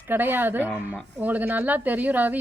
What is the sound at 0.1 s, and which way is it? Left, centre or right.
A woman's voice, right.